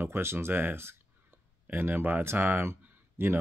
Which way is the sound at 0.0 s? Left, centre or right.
Right.